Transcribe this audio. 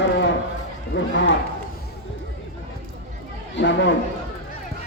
Rifat Shyamol.